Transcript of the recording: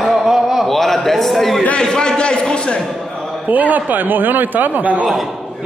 Ó, ó, ó. Bora, desce aí. 10, vai, 10, consegue. Porra, pai, morreu na oitava? Vai, morre.